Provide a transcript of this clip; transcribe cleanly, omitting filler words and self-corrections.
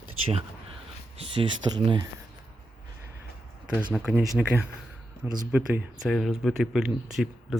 Тече. З цієї сторони теж наконечники розбитий, цей розбитий пиль, ці.